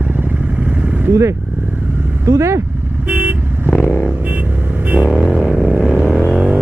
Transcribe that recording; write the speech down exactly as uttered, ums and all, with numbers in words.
तू दे तू दे।